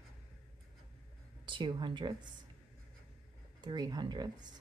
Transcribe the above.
2 hundredths, 3 hundredths.